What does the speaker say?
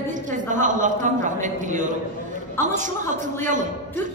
Bir kez daha Allah'tan rahmet diliyorum. Ama şunu hatırlayalım. Türk